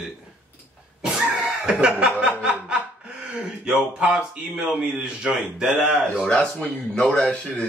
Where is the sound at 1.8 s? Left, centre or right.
Right.